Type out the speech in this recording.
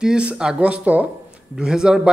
30 August 2022।